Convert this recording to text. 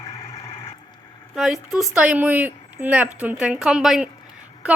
No i tu stoi mój Neptun, ten kombajn.